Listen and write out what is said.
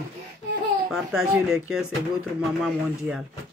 Partagez les cœurs, c'est votre maman mondiale.